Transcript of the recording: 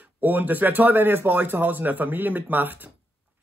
Und es wäre toll, wenn ihr es bei euch zu Hause in der Familie mitmacht.